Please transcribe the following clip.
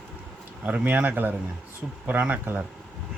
அருமையான கலருங்க, சூப்பரான கலர்.